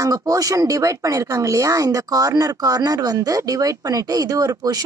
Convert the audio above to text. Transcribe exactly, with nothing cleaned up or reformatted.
அங்கே portion divide பண்ணியிருக்காங்க இல்லையா, இந்த கார்னர் கார்னர் வந்து டிவைட் பண்ணிவிட்டு இது ஒரு போர்ஷன்.